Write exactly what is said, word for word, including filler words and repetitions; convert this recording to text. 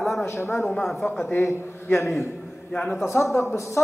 شماله ما أنفقت إيه؟ يمينه. يعني تصدق بالصدقة.